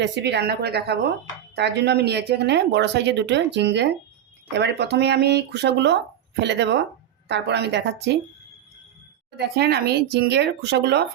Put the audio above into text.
Recipe রান্না করে দেখাবো। তার জন্য আমি নিয়েছি এখানে বড় সাইজের দুটো ঝিঙ্গে। এবারে প্রথমে আমি খোসাগুলো ফেলে দেব, তারপর আমি দেখাচ্ছি। দেখেন, আমি ঝিঙ্গের খোসাগুলো।